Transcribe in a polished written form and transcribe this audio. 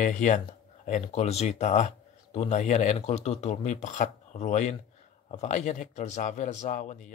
Hian a enkawl zui ta a, tunah hian a enkawltu tur mi pakhat ruaiin a vai hian hectare 100 vel zau a ni.